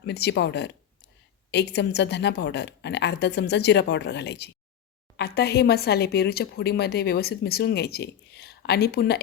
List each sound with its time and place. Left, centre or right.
0.0 s a woman's voice: left